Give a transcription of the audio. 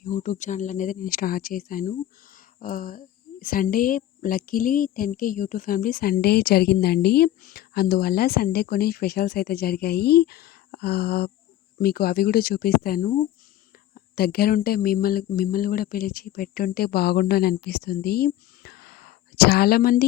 YouTube channel అనేది నేను start చేశాను. Sunday luckily 10K YouTube family Sunday జరిగిందండి. అందువల్ల సండే కొన్ని స్పెషల్స్ అయితే జరిగాయి. మీకు అవి కూడా చూపిస్తాను. దగ్గరుంటే మిమ్మల్ని కూడా పిలిచి పెట్టుంటే బాగుండు అని అనిపిస్తుంది. చాలామంది.